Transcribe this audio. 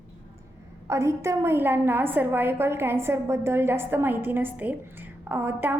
अधिकतर महिलांना सर्वायकल कॅन्सरबद्दल जास्त माहिती नसते. त्या.